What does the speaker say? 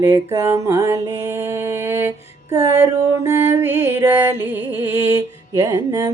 ಕಮಲೆ ಕರುಣವಿರಲಿ ಎನ್ನ.